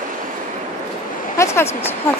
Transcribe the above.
Hadi kaçmış. Hadi.